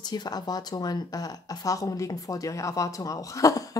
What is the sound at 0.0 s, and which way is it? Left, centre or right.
Speech, left.